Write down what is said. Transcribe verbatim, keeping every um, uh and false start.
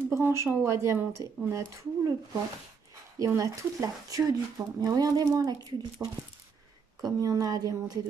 Branche en haut à diamanter. On a tout le pan et on a toute la queue du pan. Mais regardez-moi la queue du pan, comme il y en a à diamanter.